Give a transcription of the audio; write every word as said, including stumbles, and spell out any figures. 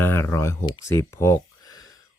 ห้าร้อยหกสิบหก